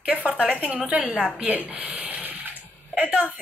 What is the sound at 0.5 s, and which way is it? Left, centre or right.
A woman's voice, right.